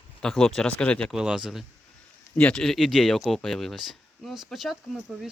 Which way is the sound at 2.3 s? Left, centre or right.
Centre.